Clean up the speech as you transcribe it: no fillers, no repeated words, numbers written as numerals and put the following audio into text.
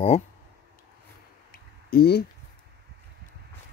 O. I